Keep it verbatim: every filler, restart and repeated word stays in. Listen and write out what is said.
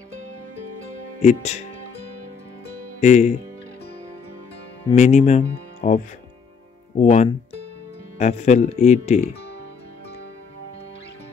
Eat a minimum of one apple a day.